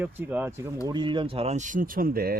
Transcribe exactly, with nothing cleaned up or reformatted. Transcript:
역지가 지금 오, 일 년 자란 신초인데.